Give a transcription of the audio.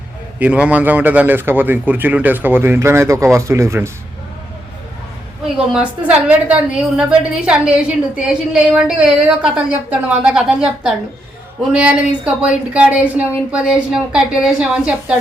ఇనుప మంచం ఉంటే దాన్ని వేసుకపోతే, కుర్చీలు ఉంటే వేసుకపోతే, ఇంట్లోనైతే ఒక వస్తువు లేదు ఫ్రెండ్స్. ఇగో మస్తు చలి పెడుతుంది. ఉన్న బెడ్ తీసి అన్ని వేసిండు. తేసిండు ఏమంటే ఏదేదో కథలు చెప్తాడు, 100 కథలు చెప్తాడు. ఉన్నాయని తీసుకుపోయి ఇంటికాడ వేసినాం, ఇనుప వేసినాం, కట్టె వేసినాం అని చెప్తాడు.